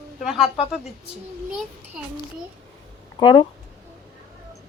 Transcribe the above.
তুমি হাত পাতা দিচ্ছি। লেফট হ্যান্ডে। করো।